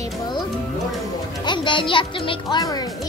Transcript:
And then you have to make armor.